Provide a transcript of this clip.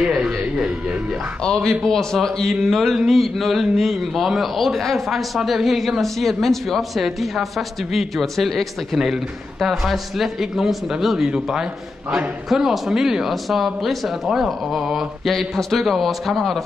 Ja. Og vi bor så i 0909 Momme, og det er jo faktisk sådan, det har vi helt glemt at sige, at mens vi optager de her første videoer til Ekstra-kanalen, der er der faktisk slet ikke nogen, som der ved, vi er i Dubai. Nej. Kun vores familie, og så Brisse og Drøjer, og ja, et par stykker af vores kammerater.